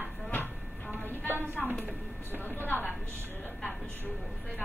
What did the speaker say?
分了。然后一般的项目你只能做到10%、15%，所以。